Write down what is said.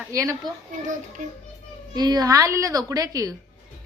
ಏನಪ್ಪು? ಈ ಹಾಲಿಲ್ಲದ ಕುಡಿಯಕ್ಕೆ ಈಗ.